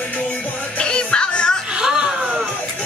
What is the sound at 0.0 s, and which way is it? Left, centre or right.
Music, left.